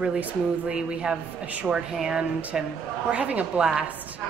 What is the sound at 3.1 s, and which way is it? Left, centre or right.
Speech, right.